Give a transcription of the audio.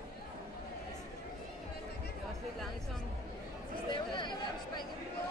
Det er også lidt langsomt.